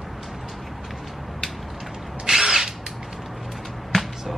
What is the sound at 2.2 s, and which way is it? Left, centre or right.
Drill, centre.